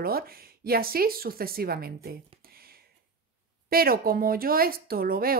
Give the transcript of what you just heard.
Y así sucesivamente. Pero como yo esto lo veo